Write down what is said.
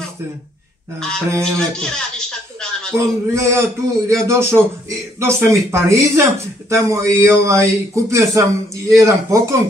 Da, A šta ti radiš tako rano? Pa, ja došao sam iz Pariza, tamo i kupio sam jedan poklon.